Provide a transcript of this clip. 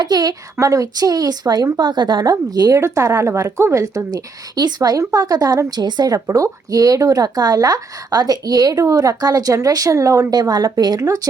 అలాగే మనం ఇచ్చే ఈ స్వయంపాక దానం 7 తరాల వరకు వెళ్తుంది. ఈ స్వయంపాక దానం చేసేటప్పుడు 7 రకాల జనరేషన్లో ఉండే వాళ్ళ పేర్లు.